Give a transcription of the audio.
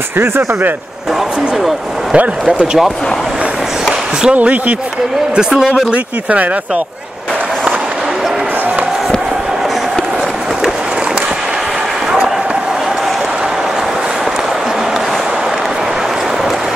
Screws up a bit. Dropsies or what? What? Got the drop? Just a little leaky. Just a little bit leaky tonight, that's all.